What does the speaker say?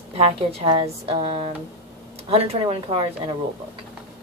Package has 121 cards and a rule book.